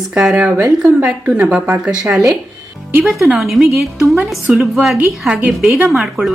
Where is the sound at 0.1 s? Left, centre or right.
Centre.